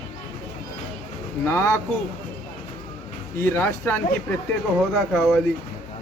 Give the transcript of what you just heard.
నాకు ఈ రాష్ట్రానికి ప్రత్యేక హోదా కావాలి.